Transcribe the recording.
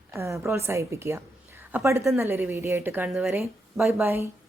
പ്രോത്സാഹിപ്പിക്കുക. അപ്പോൾ അടുത്ത നല്ലൊരു വീഡിയോ ആയിട്ട് കാണുന്നവരെ ബൈ ബൈ.